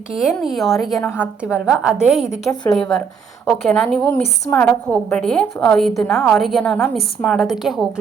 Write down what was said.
ಏನು ಈ ಆರಿಗೆನೋ ಹಾಕ್ತೀವಲ್ವ, ಅದೇ ಇದಕ್ಕೆ ಫ್ಲೇವರ್, ಓಕೆನಾ? ನೀವು ಮಿಸ್ ಮಾಡೋಕ್ಕೆ ಹೋಗಬೇಡಿ, ಇದನ್ನು ಆರಿಗೆನೋನ ಮಿಸ್ ಮಾಡೋದಕ್ಕೆ.